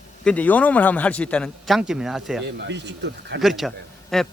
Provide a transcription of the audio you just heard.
근데 요 놈을 하면 할 수 있다는 장점이 나왔어요. 예, 맞습니다. 밀식도 다 그렇죠. 예.